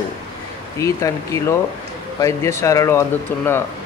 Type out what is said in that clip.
ఈ తనిఖీలో వైద్యశాలలో అందుతున్న.